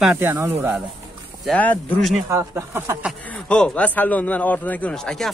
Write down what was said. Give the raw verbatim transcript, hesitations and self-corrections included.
Partiyani olaveradi. Ja, дружный xalqda. Xo'p, va salonni mana ortidan ko'rinish. Aka.